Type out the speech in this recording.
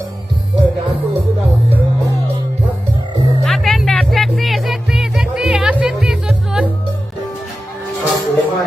เฮ้ย อาจารย์ตู้ที่เราดีนะ เต้นแบบเซ็กซี่ เซ็กซี่ เซ็กซี่ เอาเซ็กซี่สุดๆ ครับผม